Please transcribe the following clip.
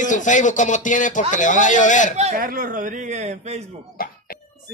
Su Facebook, ¿cómo tiene? Porque le van a llover. Carlos Rodríguez en Facebook.